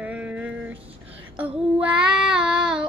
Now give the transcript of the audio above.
Oh wow.